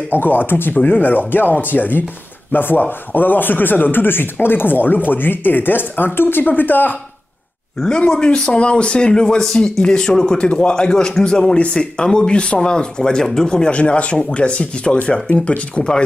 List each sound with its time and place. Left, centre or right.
0.1 s speech: left
7.8 s speech: centre